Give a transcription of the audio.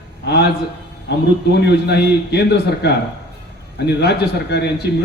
आज अमृत 2 योजना ही केंद्र सरकार आणि राज्य सरकार यांची.